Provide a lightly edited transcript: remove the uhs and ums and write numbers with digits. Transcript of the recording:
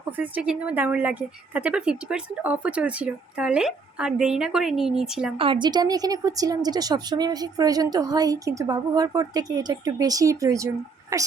অফিসটা কিন্তু আমার দারুণ লাগে, তাতে আবার 50% অফও চলছিল, তাহলে আর দেরি না করে নিয়ে নিয়েছিলাম। আর যেটা আমি এখানে খুঁজছিলাম, যেটা সবসময় মাসিক প্রয়োজন তো হয়ই, কিন্তু বাবু হওয়ার পর থেকে এটা একটু বেশিই প্রয়োজন। আর।